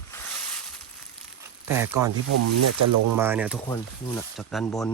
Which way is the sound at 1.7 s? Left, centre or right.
Centre.